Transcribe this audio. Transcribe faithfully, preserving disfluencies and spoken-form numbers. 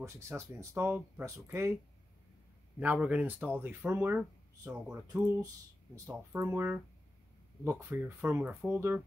We're successfully installed. Press OK. Now we're gonna install the firmware. So go to Tools, Install Firmware, look for your firmware folder.